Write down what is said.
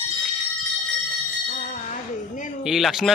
ఈ లక్ష్మీ.